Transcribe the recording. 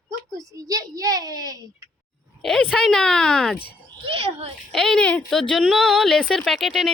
খুব খুশি, ইয়ে ইয়ে। এই সাইনাজ, কি হয়? এই নে তোর জন্য লেসের প্যাকেট এনে।